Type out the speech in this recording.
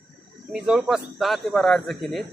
मी जवळपास 10 ते 12 अर्ज केले.